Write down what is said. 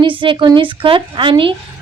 19-19 खत आणि.